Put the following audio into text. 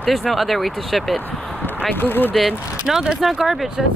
There's no other way to ship it. I googled it. No, that's not garbage. That's